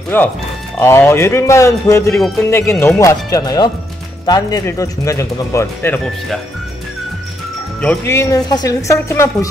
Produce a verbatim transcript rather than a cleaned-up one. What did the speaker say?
고요. 어, 얘들만 보여드리고 끝내긴 너무 아쉽잖아요. 딴 애들도 중간 점검 한번 때려봅시다. 여기는 사실 흙 상태만 보시.